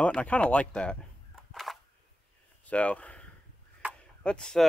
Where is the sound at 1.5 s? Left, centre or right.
Centre.